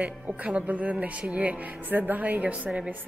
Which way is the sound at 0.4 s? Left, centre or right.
Right.